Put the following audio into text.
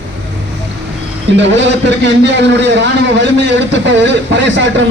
இந்த உலகத்திற்கு இந்தியாவினுடைய ராணுவ வலிமையை எடுத்து பறைசாற்றும்.